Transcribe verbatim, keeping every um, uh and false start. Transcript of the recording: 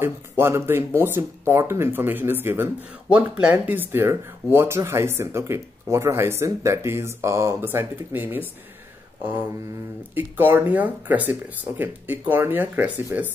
One of the most important information is given. One plant is there, water hyacinth. Okay, water hyacinth, that is uh, the scientific name is um, Eichhornia crassipes. Okay, Eichhornia crassipes.